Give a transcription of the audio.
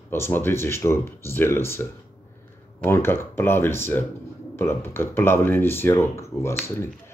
Посмотрите, что сделался. Он как плавился, как плавленый сырок у вас. Или?